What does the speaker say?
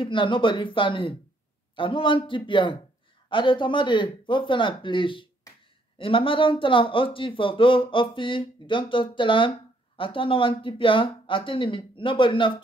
Na nobody family. I no want tip ya. I dey tamade for fena place. In mama don tell am all thing for do ofi, you don just tell am. I tell no one tip ya. I tell him nobody not.